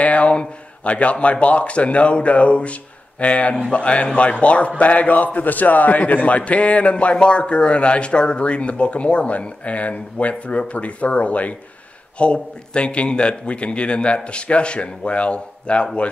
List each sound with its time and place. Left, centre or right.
0.0 s a man's voice: left